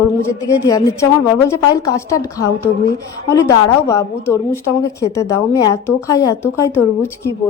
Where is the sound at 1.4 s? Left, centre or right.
Centre.